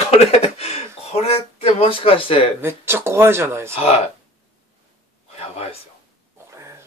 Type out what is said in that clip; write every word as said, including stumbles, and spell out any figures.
これ、これってもしかして。めっちゃ怖いじゃないですか。はい。やばいですよ。これ。